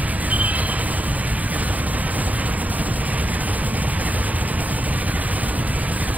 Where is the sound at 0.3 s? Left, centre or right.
Right.